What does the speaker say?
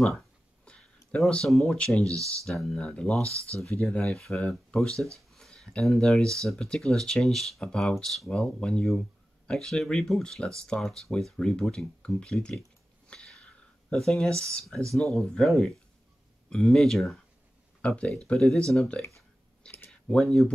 There are some more changes than the last video that I've posted, and there is a particular change about, well, when you actually reboot. Let's start with rebooting completely. The thing is, it's not a very major update, but it is an update. When you